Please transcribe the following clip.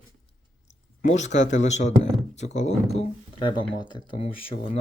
Можу сказати лише одне: цю колонку треба мати, тому що вона.